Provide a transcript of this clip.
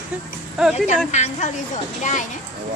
เออพี่นาย เดี๋ยวจำทางเข้ารีสอร์ทไม่ได้นะ